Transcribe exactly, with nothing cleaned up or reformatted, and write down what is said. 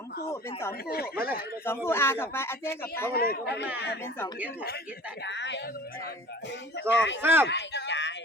คู่เป็นสองคู่ มาเลย สองคู่อาต่อไปอาเจ๊กับไป เข้ามาเลย เออเป็นสองคู่ สองสาม